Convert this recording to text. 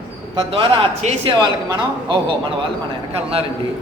తద్వారా ఆ చేసే వాళ్ళకి మనం ఓహో మన వాళ్ళు మన వెనకాల ఉన్నారండి.